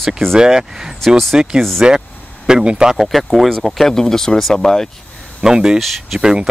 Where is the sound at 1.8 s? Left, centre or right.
Centre.